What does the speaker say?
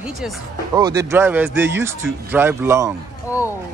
He just... Oh, the drivers, they used to drive long. Oh.